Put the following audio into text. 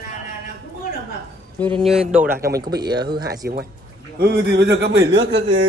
Như đồ đạc nhà mình có bị hư hại gì không anh? Ừ thì bây giờ các bể nước, các.